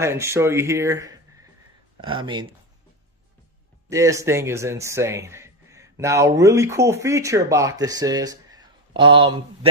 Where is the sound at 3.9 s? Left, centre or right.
Centre.